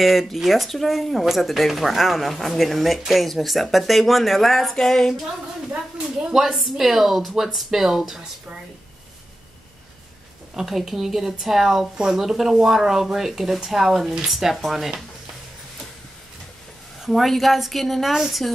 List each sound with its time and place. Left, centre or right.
0.0 s speech: centre
6.2 s speech: centre
10.5 s speech: centre
17.0 s speech: centre